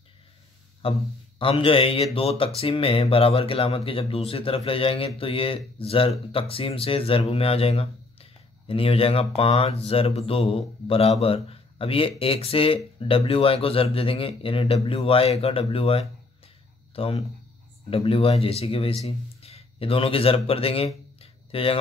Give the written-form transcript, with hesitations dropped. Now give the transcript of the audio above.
अब हम जो है ये दो तकसीम में बराबर के अलामत के जब दूसरी तरफ ले जाएंगे तो ये तकसीम से ज़रब में आ जाएगा, यानी हो जाएगा 5 ज़रब 2 बराबर। अब ये 1 से WY को ज़रब दे देंगे, यानी WY का WY, तो हम WY जैसी की वैसी ये दोनों की ज़रब कर देंगे तो हो जाएगा।